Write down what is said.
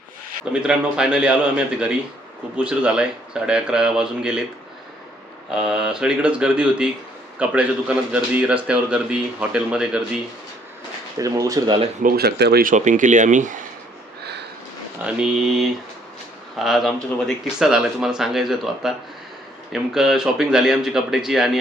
तर मित्रांनो, फायनली आलो आम्ही आता घरी. खूप उशीर झाला आहे, 11:30 वाजून गेलेत. सगळीकडेच गर्दी होती, कपड्याच्या दुकानात गर्दी, रस्त्यावर गर्दी, हॉटेलमध्ये गर्दी, त्याच्यामुळे उशीर झाला आहे. बघू शकता बाई, शॉपिंग केली आम्ही. आणि आज आमच्यासोबत एक किस्सा झाला आहे, तुम्हाला सांगायचा आहे तो. आता नेमकं शॉपिंग झाली आमची कपड्याची आणि.